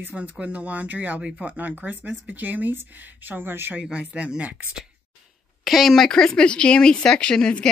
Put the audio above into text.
These ones go in the laundry. I'll be putting on Christmas pajamas, so I'm going to show you guys them next. Okay, my Christmas jammy section is